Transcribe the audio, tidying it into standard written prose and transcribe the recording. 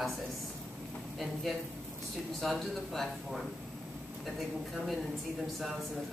Process and get students onto the platform that they can come in and see themselves in the